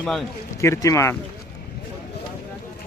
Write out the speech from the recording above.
कीर्तिमान.